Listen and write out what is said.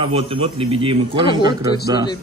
А вот и вот лебедей мы кормим как раз, да.